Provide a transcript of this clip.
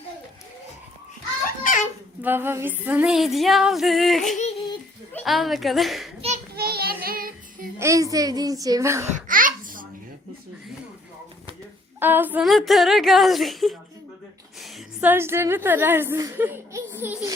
Baba, biz sana hediye aldık. Al bakalım. En sevdiğin şey baba. Al sana tarak aldık. Saçlarını tararsın.